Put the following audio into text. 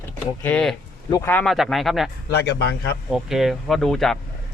โอเค ลูกค้ามาจากไหนครับเนี่ย ลาดกระบังครับ โอเค ก็ดูจาก